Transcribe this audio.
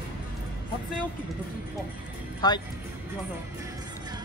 撮影 OK でそっち行こう。はい。行きましょう。